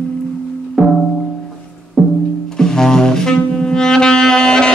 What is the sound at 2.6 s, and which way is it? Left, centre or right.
Saxophone, centre.